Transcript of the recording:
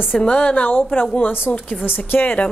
Semana ou para algum assunto que você queira.